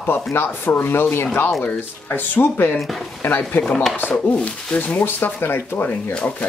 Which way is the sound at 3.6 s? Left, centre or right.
Centre.